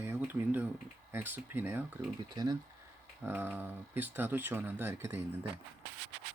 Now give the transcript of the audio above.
이것도 윈도우 XP네요. 그리고 밑에는 비스타도 지원한다 이렇게 돼 있는데.